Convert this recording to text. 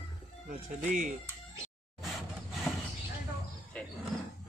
Jadi.